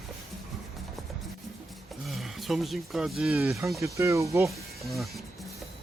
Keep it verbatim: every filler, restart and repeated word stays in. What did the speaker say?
점심까지 한 끼 때우고. 어.